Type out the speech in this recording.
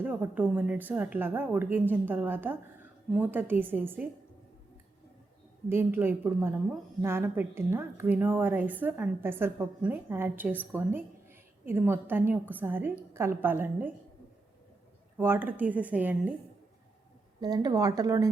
ఒక 2 మినిట్స్ అట్లాగా ఉడికించిన తర్వాత మూత తీసేసి దీంట్లో ఇప్పుడు మనము నానబెట్టిన quinoa rice and పెసరపప్పుని add చేసుకొని ఇది మొత్తాన్ని ఒకసారి కలపాలండి. వాటర్ తీసేసేయండి, లేదంటే వాటర్లో.